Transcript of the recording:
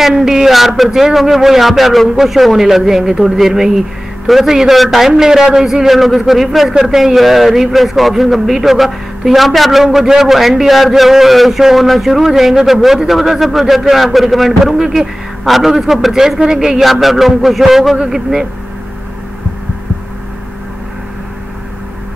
NDR purchase होंगे वो यहाँ पे आप लोगों को शो होने लग जाएंगे थोड़ी देर में ही। थोड़ा सा ये थोड़ा टाइम ले रहा है तो इसीलिए हम लोग इसको रिफ्रेश करते हैं। ये रिफ्रेश का ऑप्शन कंप्लीट होगा तो यहाँ पे आप लोगों को जो है वो NDR जो है वो शो होना शुरू हो जाएंगे। तो बहुत ही ज़बरदस्त प्रोजेक्ट है, मैं आपको रिकमेंड करूंगी कि आप लोग इसको परचेज करेंगे। यहाँ पे आप लोगों को शो होगा कि कितने।